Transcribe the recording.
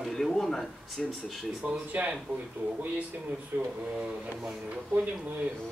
Миллиона 76 И получаем по итогу, если мы все нормально выходим, мы